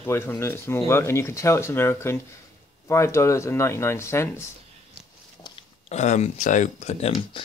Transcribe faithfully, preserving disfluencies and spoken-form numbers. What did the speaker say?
Boy from the Small World, and you can tell it's American. Five dollars and ninety-nine cents. Um, so put them.